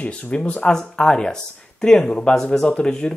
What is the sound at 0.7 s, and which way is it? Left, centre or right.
Speech, centre.